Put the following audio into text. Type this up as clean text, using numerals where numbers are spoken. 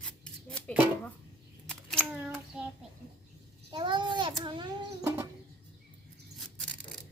แกะเป็ดบ่ เอาแกะเป็ด แต่ว่าเล็บเขานั้น